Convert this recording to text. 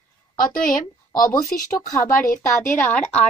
অতএব অবশিষ্ট খাবারে তাদের আর